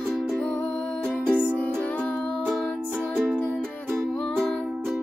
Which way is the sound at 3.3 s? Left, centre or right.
Centre.